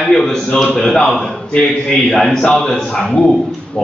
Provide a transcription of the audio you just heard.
6的时候得到的这些可以燃烧的产物。我